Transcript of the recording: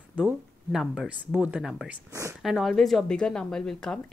the numbers, both the numbers. And always your bigger number will come.